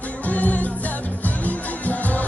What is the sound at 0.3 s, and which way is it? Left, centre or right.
Music, left.